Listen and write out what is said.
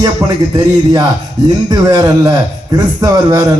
ஐயப்பனுக்கு தெரியுதியா, இந்து வேற அல்ல, கிறிஸ்தவர் வேற.